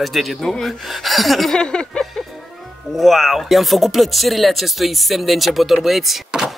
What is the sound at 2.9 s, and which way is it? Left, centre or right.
Speech, centre.